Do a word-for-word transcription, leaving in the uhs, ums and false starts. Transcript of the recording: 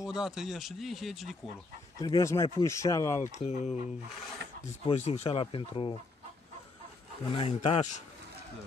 Odată ieși de aici, ieși de acolo. Trebuie să mai pui și alt uh, dispozitiv și ăla pentru înaintaș. Da.